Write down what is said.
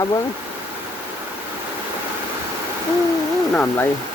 เบิ่ง โอ้ น้ำไหล